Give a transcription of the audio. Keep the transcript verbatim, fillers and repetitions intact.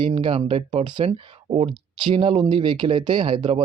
క్లీన్గా hundred percent original ఉంది vehicle అయితే. హైదరాబాద్.